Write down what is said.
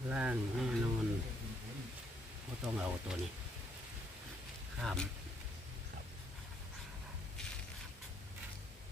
ล่างแน่นอน ก็ต้องเอาตัวนี้ ข้าม ครับ